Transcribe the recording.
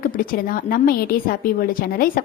பிடிச்சிருந்தா நம்ம ADS happy world சேனலை.